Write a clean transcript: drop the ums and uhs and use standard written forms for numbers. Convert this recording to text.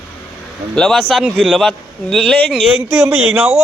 แล้วว่าสั้นขึ้นแล้วว่าเร่งเองเตื้อมไปอีกเนาะ